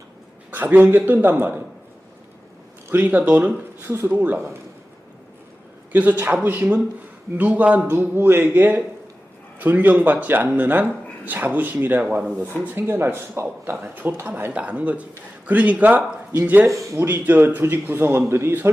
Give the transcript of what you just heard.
가벼운 게 뜬단 말이에요. 그러니까 너는 스스로 올라가는 거야. 그래서 자부심은 누가 누구에게 존경받지 않는 한 자부심이라고 하는 것은 생겨날 수가 없다. 좋다 말다 하는 거지. 그러니까 이제 우리 저 조직 구성원들이.